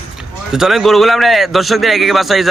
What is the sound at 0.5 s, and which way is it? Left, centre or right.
A man's voice, centre.